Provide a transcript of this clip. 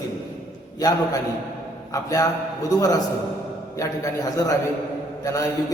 या लोकांनी आपल्या वधूवरासह या ठिकाणी हजर राहावे. त्यांना योग्य.